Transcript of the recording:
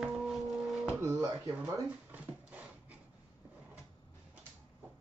Luck, everybody.